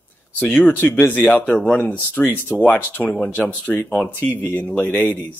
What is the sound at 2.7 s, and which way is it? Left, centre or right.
Speech, left.